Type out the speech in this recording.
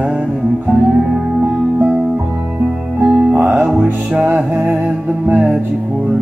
Shining clear. I wish I had the magic word.